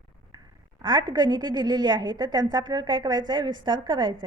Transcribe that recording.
8 गणिते दिलेली आहेत, तर त्यांचा आपल्याला काय करायचं आहे? विस्तार करायचा आहे.